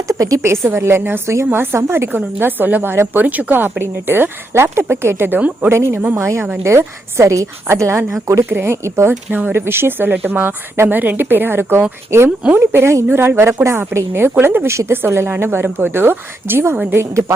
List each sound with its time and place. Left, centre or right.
0.1 s a woman's voice: right
0.4 s a woman's voice: right
2.1 s a woman's voice: right